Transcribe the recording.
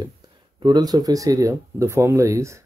Total surface area, the formula is